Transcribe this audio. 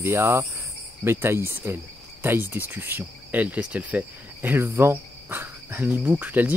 TVA. Mais Thaïs, elle, Thaïs d'Escufon, elle, qu'est-ce qu'elle fait? Elle vend un e-book qu'elle dit.